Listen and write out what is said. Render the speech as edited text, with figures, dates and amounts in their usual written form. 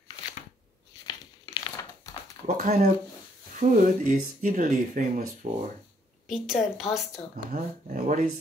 What kind of food is Italy famous for? Pizza and pasta. And what is